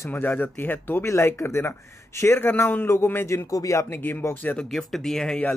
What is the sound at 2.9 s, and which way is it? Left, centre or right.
Speech, left.